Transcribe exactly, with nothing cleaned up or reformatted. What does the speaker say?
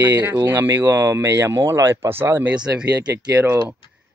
Un amigo me llamó la vez pasada y me dice, fíjate que quiero